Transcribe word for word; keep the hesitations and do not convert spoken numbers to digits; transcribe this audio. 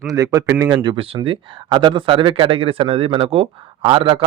లేకపోతే పెండింగ్ అని చూపిస్తుంది. ఆ తర్వాత సర్వే కేటగిరీస్ అనేది మనకు ఆరు రకాల.